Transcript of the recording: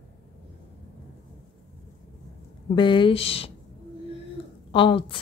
5, 6.